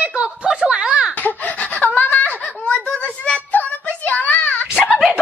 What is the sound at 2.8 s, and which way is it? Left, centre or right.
Child singing, left.